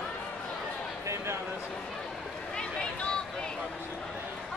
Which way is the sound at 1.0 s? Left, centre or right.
Right.